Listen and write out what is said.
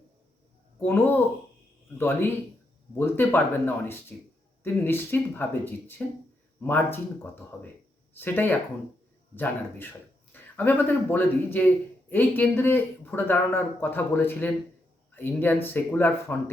কোনো দলই বলতে পারবেন না অনিশ্চিত, তিনি নিশ্চিতভাবে জিতছেন। মার্জিন কত হবে সেটাই এখন জানার বিষয়। আমি আপনাদের বলে দিই যে এই কেন্দ্রে ভোটে দাঁড়ানোর কথা বলেছিলেন ইন্ডিয়ান সেকুলার ফ্রন্টের।